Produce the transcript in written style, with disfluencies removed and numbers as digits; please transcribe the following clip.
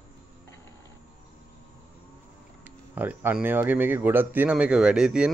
හරි. අන්න ඒ වගේ මේකේ ගොඩක් තියෙනවා. මේක වැඩේ තියෙන්නේ.